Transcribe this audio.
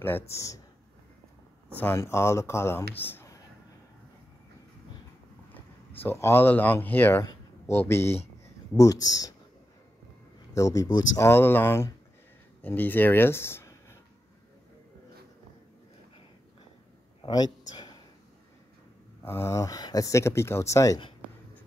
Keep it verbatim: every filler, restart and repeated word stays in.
Let's it's on all the columns. So all along here will be booths. There will be booths all along in these areas. All right. Uh, let's take a peek outside.